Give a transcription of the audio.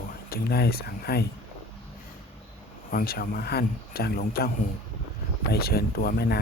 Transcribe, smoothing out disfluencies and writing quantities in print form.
จึงได้สั่งให้ หวังเฉามาฮั่น จางหลงจ้าวหู่ ไปเชิญตัวแม่นาง